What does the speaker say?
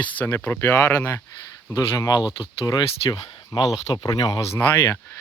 Місце не пропіарене, дуже мало тут туристів, мало хто про нього знає.